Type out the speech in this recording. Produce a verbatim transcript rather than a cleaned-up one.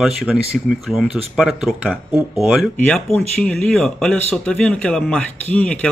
Quase chegando em cinco mil quilômetros para trocar o óleo. E a pontinha ali, ó, olha só, tá vendo aquela marquinha, aquela